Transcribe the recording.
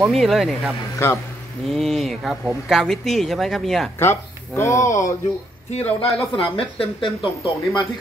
บ่มีเลยนี่ครับ ครับ นี่ครับผมกาวิตี้ใช่ไหมครับเฮีย ครับ ก็อยู่ที่เราได้ลักษณะเม็ดเต็มเต็มตรงๆนี้มาที่